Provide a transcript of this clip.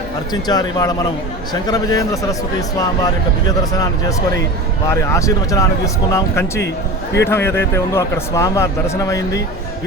అర్చించారు. ఇవాళ మనం శంకర విజయేంద్ర సరస్వతి స్వామి వారి యొక్క దివ్య దర్శనాన్ని చేసుకొని వారి ఆశీర్వచనాన్ని తీసుకున్నాం. కంచి పీఠం ఏదైతే ఉందో అక్కడ స్వామివారి దర్శనమైంది.